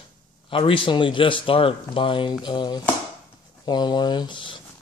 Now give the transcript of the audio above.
I recently just started buying hornworms.